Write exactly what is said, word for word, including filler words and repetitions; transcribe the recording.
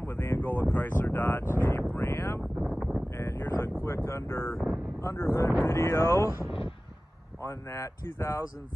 With Angola Chrysler Dodge Jeep Ram, and here's a quick under underhood video on that two thousand.